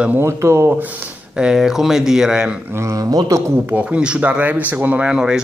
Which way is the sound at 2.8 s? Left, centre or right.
Right.